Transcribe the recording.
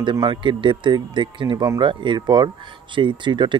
আমাদের মার্কেট ডেপথে দেখে নিব আমরা। এরপর সেই থ্রি ডটে।